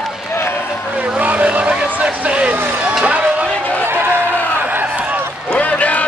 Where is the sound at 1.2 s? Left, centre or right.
Right.